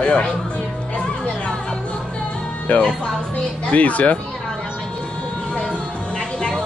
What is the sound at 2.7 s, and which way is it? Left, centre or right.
Speech, left.